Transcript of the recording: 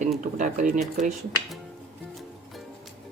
તેને ટુકડા કરીને એડ કરીશું.